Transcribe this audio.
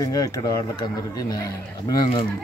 ఇక్కడ వాళ్ళకందరికీ నేను అభినందన.